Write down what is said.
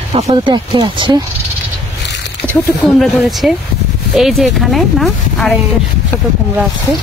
আপাতত একটাই আছে। ছোট কুমড়া ধরেছে এই যে এখানে না, আর একটা ছোট কুমড়া আছে।